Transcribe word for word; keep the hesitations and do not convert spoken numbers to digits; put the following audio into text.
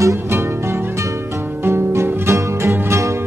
(no speech)